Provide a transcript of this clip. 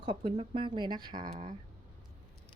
ขอบคุณมากๆเลยนะคะ